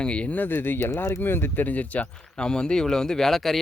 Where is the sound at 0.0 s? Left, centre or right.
Left.